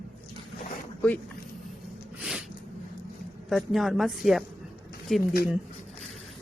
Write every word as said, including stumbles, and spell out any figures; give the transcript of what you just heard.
อุ้ย ตัดยอดมาเสียบ จิ้มดิน